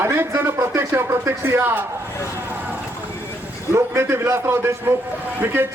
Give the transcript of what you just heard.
अनेक जण प्रत्यक्ष अप्रत्यक्ष या लोकनेते विलासराव देशमुख क्रिकेट.